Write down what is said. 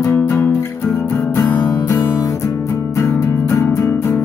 (no speech)